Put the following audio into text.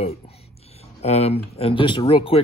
And just a real quick